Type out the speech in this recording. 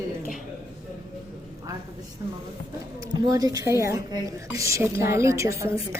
Arkadaşının babası. Bu arada çayı şekerli içiyorsunuz.